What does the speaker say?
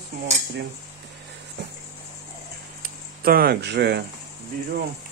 Смотрим. Также берем.